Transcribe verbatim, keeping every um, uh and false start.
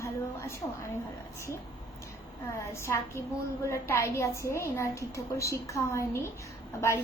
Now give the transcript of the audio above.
ভালো আছো? আমি ভালো আছি। সাকিবুল বলে একটা আইডি আছে, এনার ঠিকঠাক করে শিক্ষা হয়নি, বাড়ি।